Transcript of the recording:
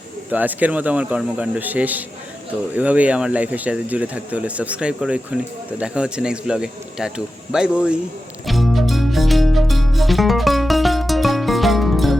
তো আজকের মতো আমার কর্মকাণ্ড শেষ। তো এভাবেই আমার লাইফের সাথে জুড়ে থাকতে হলে সাবস্ক্রাইব করো এক্ষুনি। তো দেখা হচ্ছে নেক্সট ব্লগে। Tattoo, bye bye.